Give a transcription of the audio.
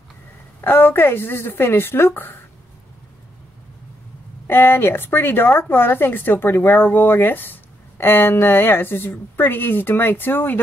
Okay, so this is the finished look. And yeah, it's pretty dark, but I think it's still pretty wearable, I guess. And yeah, it's just pretty easy to make too.